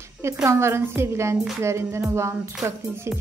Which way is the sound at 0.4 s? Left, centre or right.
Right.